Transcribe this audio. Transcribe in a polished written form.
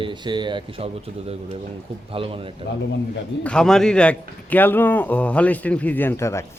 সে আর কি সর্বোচ্চ দুধের গরু এবং খুব ভালো মানের একটা ভালো মানের গাভী। খামারিরা কেন হলস্টেইন ফ্রিজিয়ানটা রাখছে?